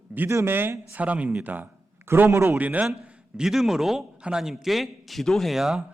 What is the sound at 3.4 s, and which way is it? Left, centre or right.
A man's voice, centre.